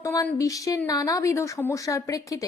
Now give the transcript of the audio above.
বর্তমান বিশ্বের নানাবিধ সমস্যার প্রেক্ষিতে।